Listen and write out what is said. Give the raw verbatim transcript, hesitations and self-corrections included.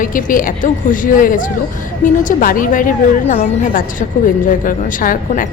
সবাইকে পেয়ে এত খুশি হয়ে গেছিলো। মেন হচ্ছে বাড়ির বাইরে বেরোলে না আমার মনে হয় বাচ্চারা খুব এনজয় করে, কারণ সারাক্ষণ।